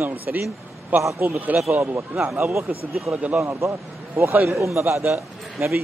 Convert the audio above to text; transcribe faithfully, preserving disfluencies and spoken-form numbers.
المرسلين وحقهم بالخلافة وأبو بكر. نعم، أبو بكر الصديق رضي الله عنه وأرضاه هو خير الأمة بعد نبي.